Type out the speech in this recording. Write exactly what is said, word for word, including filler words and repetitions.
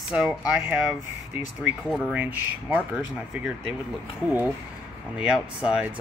So I have these three quarter inch markers, and I figured they would look cool on the outsides.